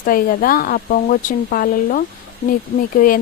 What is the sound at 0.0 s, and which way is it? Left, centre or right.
Speech, left.